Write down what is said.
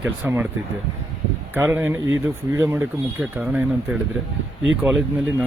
ಕೆಲಸ ಮಾಡ್ತಿದ್ದೆ. ಕಾರಣ ಏನು, ಇದು ವಿಡಿಯೋ ಮಾಡೋಕ್ಕೆ ಮುಖ್ಯ ಕಾರಣ ಏನಂತ ಹೇಳಿದ್ರೆ, ಈ ಕಾಲೇಜಿನಲ್ಲಿ ನಾನು.